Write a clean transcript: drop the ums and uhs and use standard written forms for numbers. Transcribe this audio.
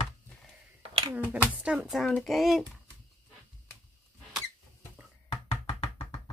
And I'm going to stamp down again.